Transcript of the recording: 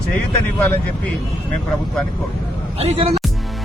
చేయూతనివ్వాలని చెప్పి మేము ప్రభుత్వాన్ని కోరుతున్నాం.